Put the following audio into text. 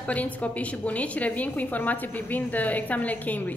Părinți, copii și bunici, revin cu informații privind examenele Cambridge.